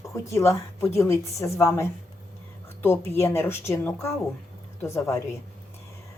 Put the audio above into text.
Хотіла поділитися з вами, хто п'є нерозчинну каву, хто заварює.